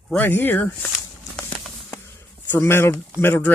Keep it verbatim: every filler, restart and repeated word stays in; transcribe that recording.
Right here for metal, metal.